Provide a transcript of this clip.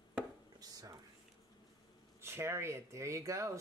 So, Chariot, there you go.